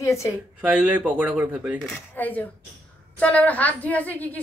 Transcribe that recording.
দিয়েছে। সবাইগুলোই পকোড়া করে ফেলবে রেখে। এই যে চলো এবার হাত ধুয়ে আসি, কি কি।